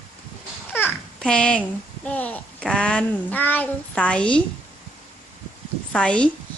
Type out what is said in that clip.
ແພງ ກັນ ໃສ ໃສ.